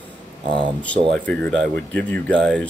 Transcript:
So I figured I would give you guys